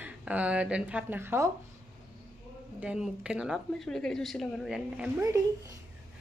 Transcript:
Then ভাত নাখাওঁ, then মুখখন অলপমান চুলিখিনি চুচি ল'ম আৰু then I am ready.